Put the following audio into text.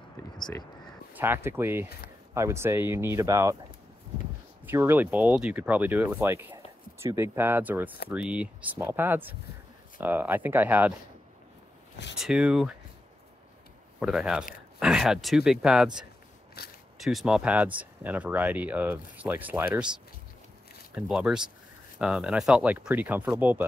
that you can see. Tactically, I would say you need about, if you were really bold, you could probably do it with like 2 big pads or 3 small pads. I think I had 2, what did I have? I had 2 big pads, 2 small pads, and a variety of like sliders and blubbers. And I felt like pretty comfortable, but